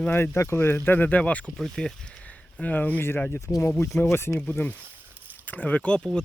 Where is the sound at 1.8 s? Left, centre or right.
Centre.